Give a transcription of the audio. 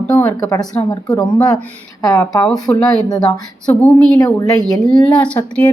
அவருக்கு பரசுராமருக்கு ரொம்ப பவர்ஃபுல்லாக இருந்ததாம். ஸோ பூமியில் உள்ள எல்லா சத்திரியர்.